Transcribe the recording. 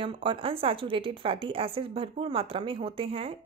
और unsaturated fatty acid भरपूर मात्रा में होते हैं।